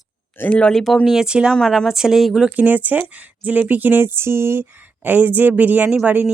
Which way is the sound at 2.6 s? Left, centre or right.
Right.